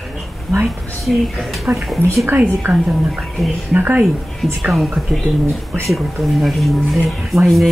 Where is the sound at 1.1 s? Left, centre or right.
Centre.